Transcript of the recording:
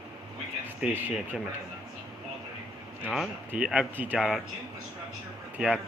Station ဖြစ်မယ်ထင်တယ်နော်ဒီ FG ကြတော့ဒီက။